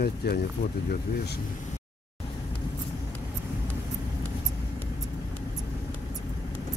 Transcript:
Тянет. Вот идет, видишь.